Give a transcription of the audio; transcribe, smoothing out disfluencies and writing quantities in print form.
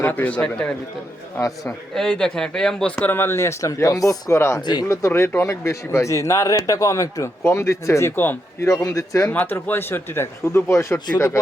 পেয়ে যাবেন। 60 টাকার ভিতরে। আচ্ছা, এই দেখেন একটা এমবোস করা মাল নিয়ে আসলাম, এমবোস করা, এগুলো তো রেট অনেক বেশি ভাই। জি না, রেটটা কম, একটু কম দিচ্ছেন? জি কম। কি রকম দিচ্ছেন? মাত্র 65 টাকা। শুধু 65 টাকা।